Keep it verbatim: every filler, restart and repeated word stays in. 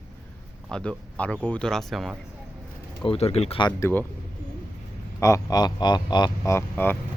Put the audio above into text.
আদৌ আরও কবুতর আছে আমার, কবুতরগুলো খাদ দিব। আহ আহ আহ আহ আহ আহ।